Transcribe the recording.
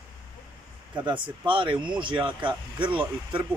Kada se pare u mužjaka, grlo i trbuh.